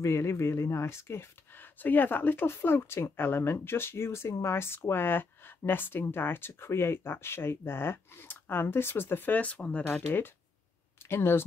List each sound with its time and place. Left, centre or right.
0.0 s speech: left
1.8 s speech: left
11.1 s speech: left